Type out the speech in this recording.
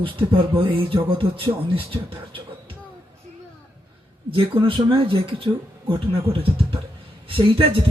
বুঝতে পারবো এই জগৎ হচ্ছে অনিশ্চয়তার জগৎ, যে কোনো সময় যে কিছু ঘটনা ঘটে যেতে পারে। সেইটা যদি।